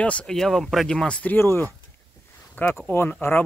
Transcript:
Сейчас я вам продемонстрирую, как он работает.